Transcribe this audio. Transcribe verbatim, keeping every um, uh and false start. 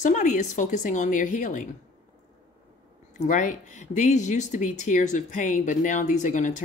Somebody is focusing on their healing, right? These used to be tears of pain, but now these are gonna turn.